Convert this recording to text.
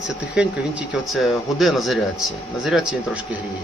Тихенько, він тільки оце гуде на зарядці. На зарядці він трошки гріє.